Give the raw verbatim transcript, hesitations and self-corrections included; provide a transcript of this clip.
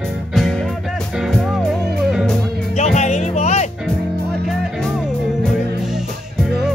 Now that it's over, เกี่ยวไข่ดิพี่บอย I can do wish you.